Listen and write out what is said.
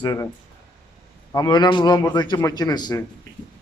Ama önemli olan buradaki makinesi.